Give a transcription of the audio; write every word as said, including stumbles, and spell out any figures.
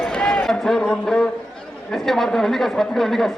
சேர் ஒன்று. SK market வெள்ளிக்காசு பத்து கிலோ வெள்ளிக்காசு.